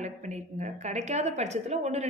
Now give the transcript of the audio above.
Collect பண்ணிக்கோங்க. கிடைக்காத பட்சத்தில் 1-2.